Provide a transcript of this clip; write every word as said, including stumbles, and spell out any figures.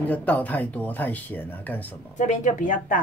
就倒太多太咸了，干什么？这边就比较大。